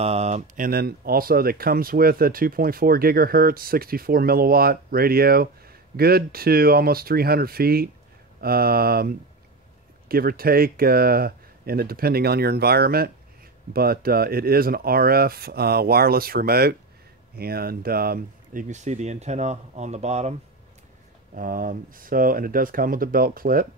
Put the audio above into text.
And then also that comes with a 2.4 gigahertz, 64 milliwatt radio, good to almost 300 feet, give or take, and it depending on your environment. But it is an RF wireless remote, and you can see the antenna on the bottom. And it does come with a belt clip.